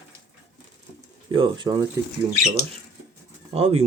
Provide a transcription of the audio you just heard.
Yok, şu anda tek bir yumurta var. Abi.